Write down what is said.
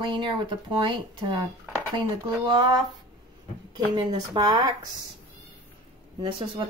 Cleaner with a point to clean the glue off. Came in this box, and this is what